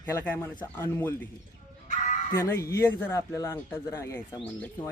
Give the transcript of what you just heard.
ह्याला काय म्हणायचं? अनमोल देही. त्यानं एक जर आपल्याला अंगठा जर घ्यायचा म्हणलं किंवा.